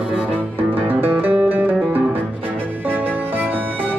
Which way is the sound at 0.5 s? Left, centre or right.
Right.